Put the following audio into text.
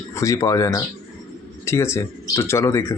খুঁজে পাওয়া যায় না। ঠিক আছে, তো চলো দেখতে।